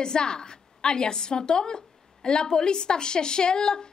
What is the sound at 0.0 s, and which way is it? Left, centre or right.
A woman's voice, left.